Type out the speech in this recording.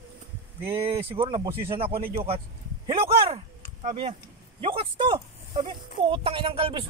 Di siguro nabusisan ako ni Jokats. Hello, Car! Sabi niya, Jokats to! Sabi, putang inang kalbis.